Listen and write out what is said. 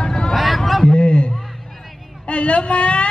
Nggih. Halo, Mas.